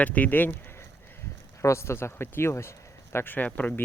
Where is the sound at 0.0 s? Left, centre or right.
Centre.